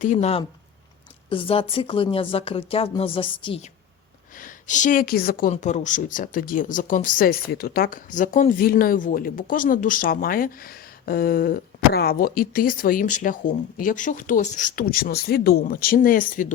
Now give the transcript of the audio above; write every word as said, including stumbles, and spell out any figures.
На зациклення, закриття, на застій. Ще який закон порушується тоді? Закон Всесвіту, так? Закон вільної волі, бо кожна душа має е, право йти своїм шляхом. Якщо хтось штучно, свідомо чи несвідомо,